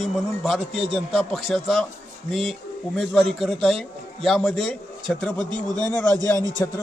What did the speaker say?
म्हणून भारतीय जनता पक्षाचा मी उमेदवारी करत आहे. यामध्ये छत्रपती उदयनराजे आणि छत्रपती.